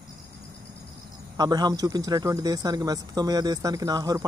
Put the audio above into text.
Abraham చూపించినటువంటి దేశానికి, మెసొపొటేమియా దేశానికి నాహోరు.